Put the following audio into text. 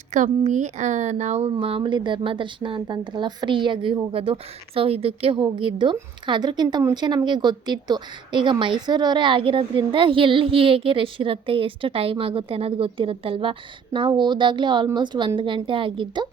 ಕಮ್ಮಿ. ನಾವು ಮಾಮೂಲಿ ಧರ್ಮ ದರ್ಶನ ಅಂತಂತಾರಲ್ಲ, ಫ್ರೀಯಾಗಿ ಹೋಗೋದು, ಸೊ ಇದಕ್ಕೆ ಹೋಗಿದ್ದು. ಅದಕ್ಕಿಂತ ಮುಂಚೆ ನಮಗೆ ಗೊತ್ತಿತ್ತು, ಈಗ ಮೈಸೂರವರೇ ಆಗಿರೋದ್ರಿಂದ ಎಲ್ಲಿ ಹೇಗೆ ರಶ್ ಇರುತ್ತೆ, ಎಷ್ಟು ಟೈಮ್ ಆಗುತ್ತೆ ಅನ್ನೋದು ಗೊತ್ತಿರುತ್ತಲ್ವ. ನಾವು ಹೋದಾಗಲೇ ಆಲ್ಮೋಸ್ಟ್ 1 ಗಂಟೆ ಆಗಿತ್ತು.